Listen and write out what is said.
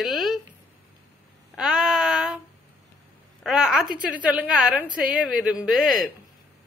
ஆ. ஆத்திச்சூடி சொல்லுங்க. அறம் செய்ய விரும்பு.